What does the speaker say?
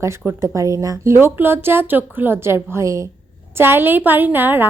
প্রকাশ করতে পারি না, লোক লজ্জা চক্ষু লজ্জার ভয়ে। চাইলেই পারি না।